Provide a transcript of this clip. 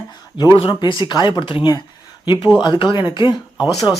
எவ்வளோ தூரம் பேசி காயப்படுத்துறீங்க, இப்போது அதுக்காக எனக்கு அவசர.